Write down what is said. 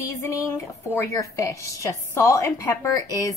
Seasoning for your fish. Just salt and pepper is